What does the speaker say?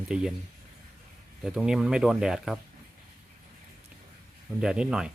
จะเย็น แต่ตรงนี้มันไม่โดนแดดครับ โดนแดดนิดหน่อย